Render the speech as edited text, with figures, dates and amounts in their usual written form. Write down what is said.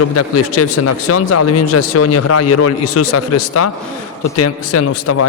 Буде коли вчився на ксьондза, але він вже сьогодні грає роль Ісуса Христа, то ти, сину, вставай.